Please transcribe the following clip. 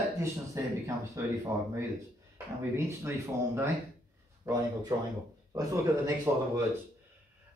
That distance there becomes 35 metres, and we've instantly formed a right angle triangle. So let's look at the next lot of words.